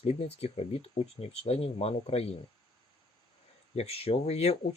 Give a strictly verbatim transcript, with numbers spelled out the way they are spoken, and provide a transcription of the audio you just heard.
Дослідницьких робіт учнів-членів МАН України. Якщо ви є.